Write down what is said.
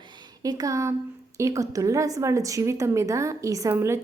ఇక ఈ యొక్క తులరాశి వాళ్ళ జీవితం మీద ఈ సమయంలో.